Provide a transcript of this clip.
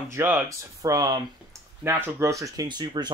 Jugs from Natural Grocers, King Soopers,